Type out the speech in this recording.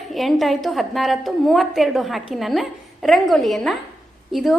8 ಆಯಿತು, 16 10, 32 ಹಾಕಿ ನಾನು ರಂಗೋಲಿಯನ್ನು ಇದು.